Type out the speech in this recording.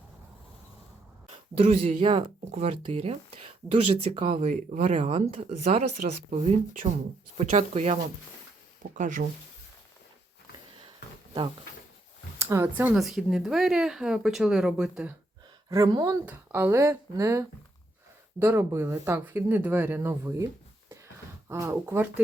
Друзі, я у квартирі. Дуже цікавий варіант. Зараз розповім чому. Спочатку я вам покажу. Так, це у нас вхідні двері. Почали робити ремонт, але не доробили. Так, вхідні двері нові. У квартирі.